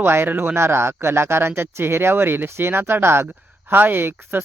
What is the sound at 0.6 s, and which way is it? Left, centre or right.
Speech, right.